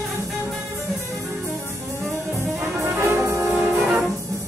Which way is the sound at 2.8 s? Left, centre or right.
Right.